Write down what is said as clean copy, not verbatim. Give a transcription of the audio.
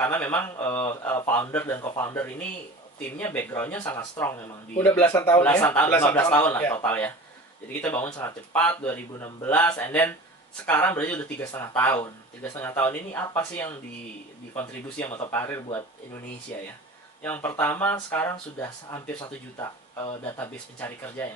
Karena memang founder dan co-founder ini timnya backgroundnya sangat strong memang di Udah belasan tahun ya? belasan tahun, 15 tahun lah total ya. Jadi kita bangun sangat cepat 2016, and then sekarang berarti udah 3,5 tahun. 3,5 tahun ini apa sih yang dikontribusi sama Top Karir buat Indonesia ya? Yang pertama, sekarang sudah hampir 1 juta database pencari kerja yang